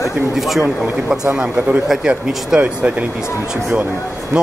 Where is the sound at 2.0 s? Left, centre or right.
Centre.